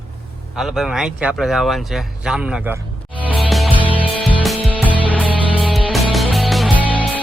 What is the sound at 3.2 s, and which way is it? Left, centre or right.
Music, centre.